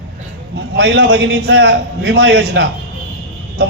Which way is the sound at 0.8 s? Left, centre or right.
Right.